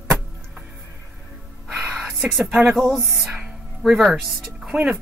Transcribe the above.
Six of Pentacles, reversed. Queen of